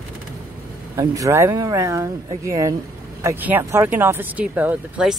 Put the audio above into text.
I'm driving around again. I can't park in Office Depot. The place